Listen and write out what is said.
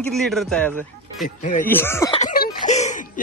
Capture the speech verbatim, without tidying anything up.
किती लिटरचं आहे असं?